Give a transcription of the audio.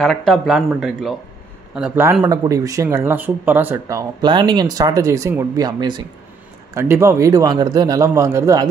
கரெக்டாக பிளான் பண்ணுறீங்களோ அந்த பிளான் பண்ணக்கூடிய விஷயங்கள்லாம் சூப்பராக செட் ஆகும். Planning and strategizing would be amazing. கண்டிப்பாக வீடு வாங்குறது, நிலம் வாங்குறது அது.